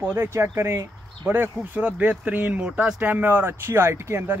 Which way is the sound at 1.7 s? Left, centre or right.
Centre.